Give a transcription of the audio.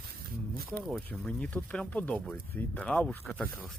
Ну, коротше, мені тут прям подобається. І травушка так росте.